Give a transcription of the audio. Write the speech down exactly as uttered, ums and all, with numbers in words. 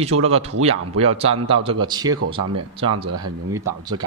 记住那个土壤不要沾到这个切口上面，这样子很容易导致感。